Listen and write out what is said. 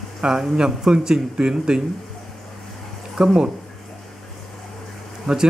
Nhầm, phương trình tuyến tính cấp 1. Nó chính.